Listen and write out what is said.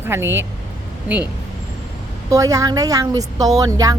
คันนี้ นี่ ตัวยางได้ยาง Bridgestone ยาง